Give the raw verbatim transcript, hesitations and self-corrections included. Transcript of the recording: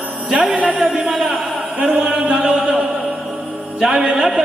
ज्या वेळेला त्या भीमाला गर्व झालं होतं, ज्या वेळेला त्या.